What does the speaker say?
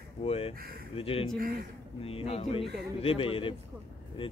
वो है रिजिडेंट नहीं, हाँ, रिब है ये, रिब।